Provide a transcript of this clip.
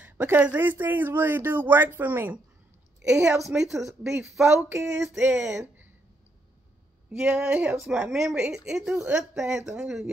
Because these things really do work for me. It helps me to be focused and yeah, it helps my memory. It do other things.